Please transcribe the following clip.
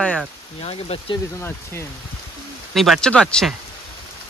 यार। यहाँ के बच्चे भी सुना अच्छे हैं। नहीं, बच्चे तो अच्छे हैं।